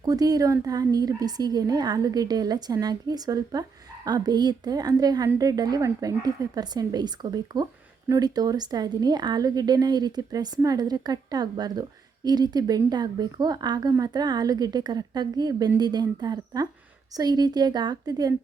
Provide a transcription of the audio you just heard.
ಕುದಿ ಇರುವಂತಹ ನೀರು ಬಿಸಿಗೇ ಆಲೂಗೆಡ್ಡೆ ಎಲ್ಲ ಚೆನ್ನಾಗಿ ಸ್ವಲ್ಪ ಬೇಯುತ್ತೆ. ಅಂದರೆ 100ರಲ್ಲಿ 125% ಬೇಯಿಸ್ಕೋಬೇಕು. ನೋಡಿ, ತೋರಿಸ್ತಾ ಇದ್ದೀನಿ. ಆಲೂಗೆಡ್ಡೆನ ಈ ರೀತಿ ಪ್ರೆಸ್ ಮಾಡಿದ್ರೆ ಕಟ್ ಆಗಬಾರ್ದು, ಈ ರೀತಿ ಬೆಂಡ್ ಆಗಬೇಕು. ಆಗ ಮಾತ್ರ ಆಲೂಗೆಡ್ಡೆ ಕರೆಕ್ಟಾಗಿ ಬೆಂದಿದೆ ಅಂತ ಅರ್ಥ. ಸೊ ಈ ರೀತಿಯಾಗಿ ಆಗ್ತಿದೆ ಅಂತ.